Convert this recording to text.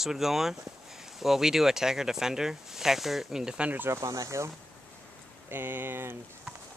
Would go on. Well, we do attacker defender. Defenders are up on that hill, and.